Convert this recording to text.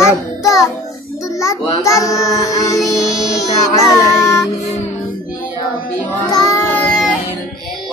وما أنت عليهم بوكيل.